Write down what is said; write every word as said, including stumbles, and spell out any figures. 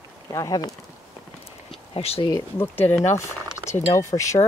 Now I haven't actually looked at enough to know for sure.